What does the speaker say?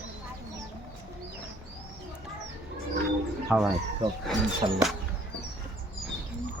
হ্যাঁ ভাই, ইনশাল্লাহ।